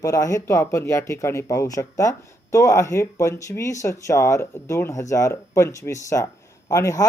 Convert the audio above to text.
आहे तो आपण या ठिकाणी पाहू शकता. तो आहे 25/4/2025चा आणि हा.